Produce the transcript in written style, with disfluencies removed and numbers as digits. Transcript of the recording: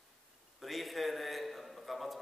ܒܪܝܟܐ ܝܠܗ ܩܐ ܡܛܪܢ